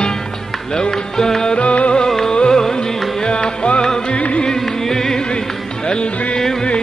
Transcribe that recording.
لو تراني يا حبيبي قلبي.